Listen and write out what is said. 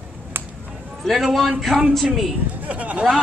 Little one, come to me. Run.